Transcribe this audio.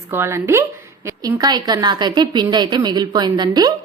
చేసుకోవాలండి. ఇంకా ఇక్కడ నాకైతే పిండి అయితే మిగిలిపోయిందండి.